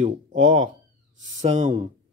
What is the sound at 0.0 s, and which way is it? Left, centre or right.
Speech, right.